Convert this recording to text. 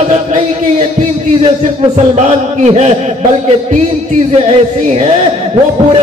नहीं कि ये तीन चीजें सिर्फ मुसलमान की है, बल्कि तीन चीजें ऐसी हैं वो पूरे।